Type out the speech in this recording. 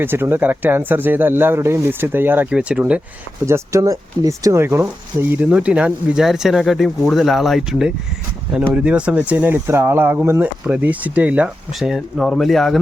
വെച്ചിട്ടുണ്ട്. Correct answer ചെയ്ത എല്ലാവരുടെയും ലിസ്റ്റ് തയ്യാറാക്കി വെച്ചിട്ടുണ്ട്. അപ്പോൾ ജസ്റ്റ് ഒന്ന് ലിസ്റ്റ് നോക്കിക്കോളൂ. 200, ഞാൻ വിചാരിച്ചതിനെക്കാട്ടിയും കൂടുതൽ ആളായിട്ടുണ്ട്. ഞാൻ ഒരു ദിവസം വെച്ച് കഴിഞ്ഞാൽ ഇത്ര ആളാകുമെന്ന് പ്രതീക്ഷിച്ചിട്ടേ ഇല്ല. പക്ഷേ നോർമലി ആകുന്ന.